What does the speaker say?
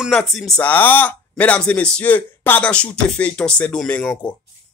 Nan team sa a, medam e mesye, pa nan choute feyton Sendomeng ankò.